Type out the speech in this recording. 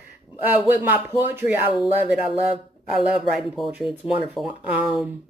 With my poetry, I love it. I love writing poetry. It's wonderful.